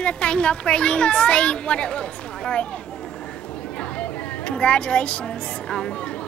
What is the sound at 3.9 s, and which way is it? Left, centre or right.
A woman's voice, left.